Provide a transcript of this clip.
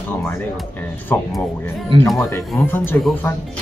同埋呢個服務嘅。咁我哋5分最高分。